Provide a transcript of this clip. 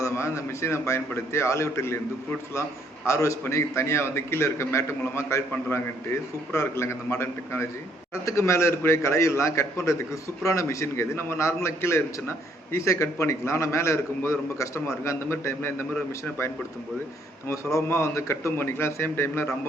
இந்த மிஷினை பயன்படுத்தி ஆலிவ் ட்ரீலேருந்து ஃப்ரூட்ஸ்லாம் ஹார்வெஸ்ட் பண்ணி தனியாக வந்து கீழே இருக்க மேட்டு மூலமாக கலெக்ட் பண்ணுறாங்கன்ட்டு சூப்பராக இருக்குல்லங்க இந்த மாடர்ன் டெக்னாலஜி. மரத்துக்கு மேலே இருக்கக்கூடிய களையெல்லாம் கட் பண்ணுறதுக்கு சூப்பரான மிஷின் இது. நம்ம நார்மலாக கீழே இருந்துச்சுன்னா ஈஸியாக கட் பண்ணிக்கலாம். ஆனால் மேலே இருக்கும்போது ரொம்ப கஷ்டமாக இருக்கும். அந்த மாதிரி டைமில் இந்த மாதிரி ஒரு மிஷினை பயன்படுத்தும் போது நம்ம சுலபமாக வந்து கட்டும் பண்ணிக்கலாம். சேம் டைமில் ரொம்ப